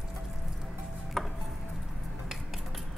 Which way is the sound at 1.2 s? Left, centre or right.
Centre.